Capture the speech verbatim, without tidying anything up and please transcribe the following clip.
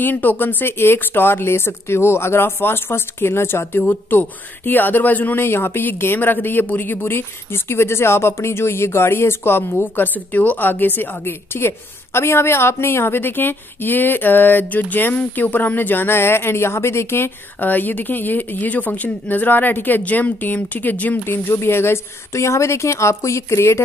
तीन टोकन से एक स्टार ले सकते हो अगर आप फास्ट फास्ट खेलना चाहते हो तो, ठीक है। अदरवाइज उन्होंने यहाँ पे ये गेम रख दी है पूरी की पूरी, जिसकी वजह से आप अपनी जो ये गाड़ी है इसको आप मूव कर सकते हो आगे से आगे, ठीक है। अब यहाँ पे आपने यहाँ पे देखें ये जो जेम के ऊपर हमने जाना है एंड यहाँ पे देखें ये देखें ये ये जो फंक्शन नजर आ रहा है, ठीक है, जेम टीम, ठीक है, जिम टीम जो भी है गाइस। तो यहाँ पे देखें आपको ये क्रिएट है।